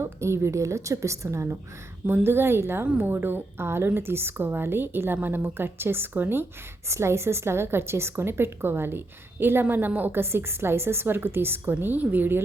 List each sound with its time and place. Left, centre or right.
0.0 s a woman's voice: right
2.2 s a woman's voice: right
6.8 s a woman's voice: right
10.1 s a woman's voice: right